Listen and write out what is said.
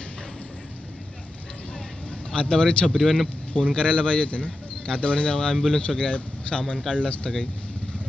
आतापर्यंत छपरीवरनं फोन करायला पाहिजे होते ना, की आतापर्यंत ॲम्ब्युलन्स वगैरे सामान काढलं असतं काही.